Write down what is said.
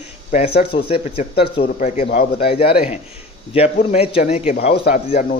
6500 से 7500 रुपए के भाव बताए जा रहे हैं। जयपुर में चने के भाव 7,900।